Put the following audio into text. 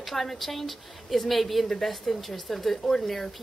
Climate change is maybe in the best interest of the ordinary people.